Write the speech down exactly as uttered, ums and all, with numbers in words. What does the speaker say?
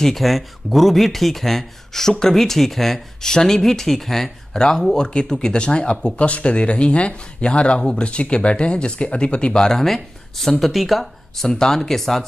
ठीक हैं, गुरु भी ठीक हैं, शुक्र भी ठीक हैं, शनि भी ठीक हैं, राहु और केतु की दशाएं आपको कष्ट दे रही हैं। यहां राहु वृश्चिक के बैठे हैं जिसके अधिपति बारह में संतति का, संतान के साथ।